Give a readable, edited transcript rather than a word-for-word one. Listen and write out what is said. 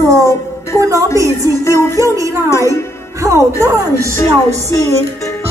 君王未是由乡而来，好当小心。